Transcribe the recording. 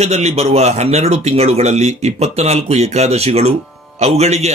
ವರ್ಷದಲ್ಲಿ ಬರುವ 12 ತಿಂಗಳುಗಳಲ್ಲಿ 24 ಏಕಾದಶಿಗಳು, ಅವುಗಳಿಗೆ.